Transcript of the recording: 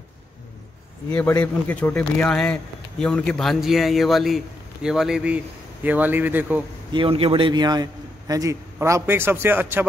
ये बड़े उनके छोटे भैया हैं, ये उनकी भांजी हैं, ये वाली भी, ये वाली भी देखो, ये उनके बड़े भैया हैं, हैं जी। और आपको एक सबसे अच्छा।